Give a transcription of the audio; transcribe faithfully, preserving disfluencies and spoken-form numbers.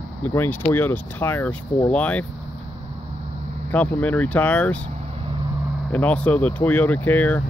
LaGrange Toyota's Tires for Life, complimentary tires, and also the ToyotaCare.